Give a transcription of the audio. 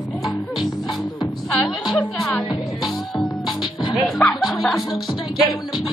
How is this supposed to happen? My Twinkies look stanky on the